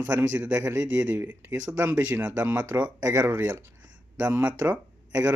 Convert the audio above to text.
ফার্মেসিতে দেখালেই দিয়ে দিবে, ঠিক আছে? দাম বেশি না, দাম মাত্র 11 রিয়াল, দাম মাত্র 11।